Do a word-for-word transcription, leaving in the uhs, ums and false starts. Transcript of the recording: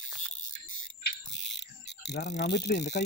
ഇറങ്ങാൻ പറ്റില്ല എന്റെ കൈ.